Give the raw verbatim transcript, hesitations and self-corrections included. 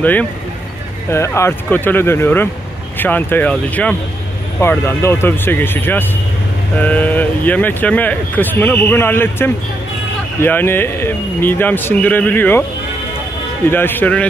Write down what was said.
Dayım. E, artık otele dönüyorum. Çantayı alacağım. Oradan da otobüse geçeceğiz. E, yemek yeme kısmını bugün hallettim. Yani midem sindirebiliyor. İlaçların.